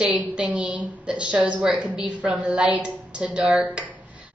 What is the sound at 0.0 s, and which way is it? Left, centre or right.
A woman's voice, right.